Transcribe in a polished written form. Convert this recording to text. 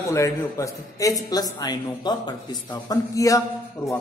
Collide में उपस्थित H+ आयनों का प्रतिस्थापन किया और।